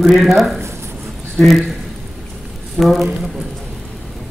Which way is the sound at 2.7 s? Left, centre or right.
Centre.